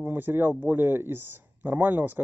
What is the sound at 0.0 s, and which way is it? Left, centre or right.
Speech, right.